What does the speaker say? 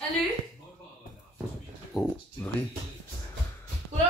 En nu? Oh, 3.